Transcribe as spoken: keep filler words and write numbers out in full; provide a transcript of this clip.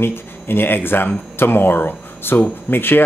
In your exam tomorrow. So make sure.